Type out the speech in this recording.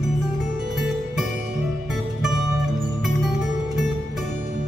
(no speech)